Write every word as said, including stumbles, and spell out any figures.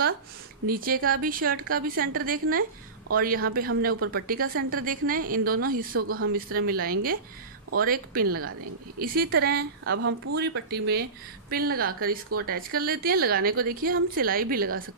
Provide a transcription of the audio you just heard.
नीचे का भी शर्ट का भी सेंटर देखना है और यहाँ पे हमने ऊपर पट्टी का सेंटर देखना है। इन दोनों हिस्सों को हम इस तरह मिलाएंगे और एक पिन लगा देंगे। इसी तरह अब हम पूरी पट्टी में पिन लगाकर इसको अटैच कर लेते हैं। लगाने को देखिए हम सिलाई भी लगा सकते।